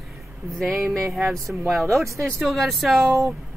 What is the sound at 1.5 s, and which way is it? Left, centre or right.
Speech, right.